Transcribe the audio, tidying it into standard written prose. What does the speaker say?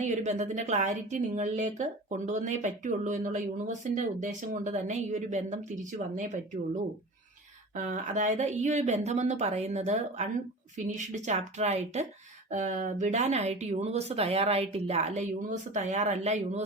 ഈ ഒരു ബന്ധത്തിന്റെ ക്ലാരിറ്റി നിങ്ങളിലേക്ക് കൊണ്ടുവന്നേ പറ്റുള്ളൂ എന്നുള്ള യൂണിവേഴ്സിന്റെ ഉദ്ദേശം കൊണ്ട് തന്നെ ഈ ഒരു ബന്ധം തിരിച്ചു വന്നേ പറ്റുള്ളൂ. അതായത് ഈ ഒരു ബന്ധമെന്ന് പറയുന്നത് അൺഫിനിഷ്ഡ് ചാപ്റ്ററായിട്ട് വിടാനായിട്ട് യൂണിവേഴ്സ് തയ്യാറായിട്ടില്ല, അല്ലെ യൂണിവേഴ്സ് തയ്യാറല്ല. യൂണിവേഴ്സ്.